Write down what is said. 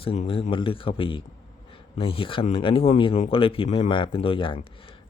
ซึ่งมันลึกเข้าไปอีก ในอีกขั้นหนึ่ง อันนี้ผมก็เลยพิมพ์ให้มาเป็นตัวอย่าง